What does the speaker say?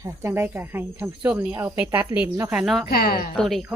ค่ะจังได้ก็ให้ท่านผู้ชมนี่เอาไปตัดเล่นเนาะค่ะเนาะ ค่ะ ตัวเลข